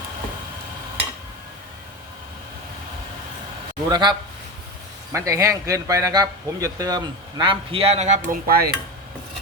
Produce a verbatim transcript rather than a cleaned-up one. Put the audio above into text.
ดูนะครับ มันจะแห้งเกินไปนะครับ ผมจะเติมน้ำเพี้ยนะครับ ลงไป